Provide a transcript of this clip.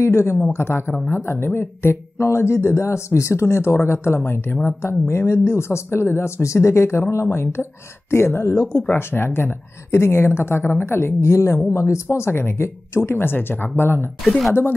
Video එකෙන් මම කතා කරන්න හදන්නේ මේ ටෙක්නොලොජි 2023 තෝරගත්ත ළමයින්ට, එහෙම නැත්නම් මේ වෙද්දී උසස් පෙළ 2022 කරන ළමයින්ට තියෙන ලොකු ප්‍රශ්නයක් ගැන. ඉතින් ඒ ගැන කතා කරන්න කලින් ගිහිල්ලා යමු මගේ ස්පොන්සර් කෙනෙක්ගේ චූටි මැසේජ් එකක් බලන්න. ඉතින් අද මගේ